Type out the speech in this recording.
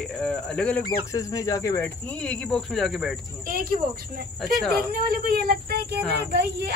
अलग अलग बॉक्सेस में जाके बैठती हैं, एक ही बॉक्स में जाके बैठती हैं? एक ही बॉक्स में। अच्छा। फिर देखने वाले को ये लगता है कि ना भाई ये।